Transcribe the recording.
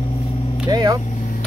Okay, ja.